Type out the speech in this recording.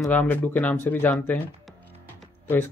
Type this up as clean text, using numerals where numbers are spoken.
राम लड्डू के नाम से भी जानते हैं। तो इस।